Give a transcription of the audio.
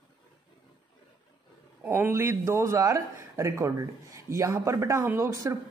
Only those are recorded. यहाँ पर बेटा हम लोग सिर्फ